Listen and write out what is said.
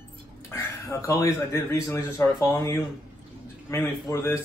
Cully's, I did recently just start following you, mainly for this.